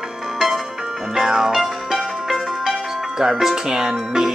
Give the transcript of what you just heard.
And now, garbage can.